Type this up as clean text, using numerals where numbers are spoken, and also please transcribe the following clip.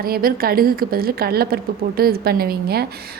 நிறைய பேர் கடுகுக்கு பதில் கடலைப்பருப்பு போட்டு இது பண்ணுவீங்க.